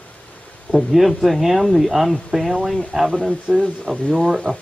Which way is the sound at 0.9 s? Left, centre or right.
Centre.